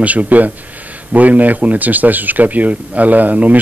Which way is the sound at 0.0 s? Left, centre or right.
Right.